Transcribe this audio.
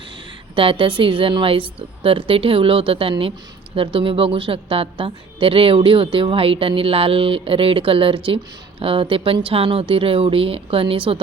त्या त्या season wise, तर ते ठेवलं होतं त्यांनी. तर तुम्ही बघू शकता, आत्ता ते रेवडी होते व्हाईट आणि लाल रेड कलरची, ते पण छान होती रेवडी. कणीस होतं.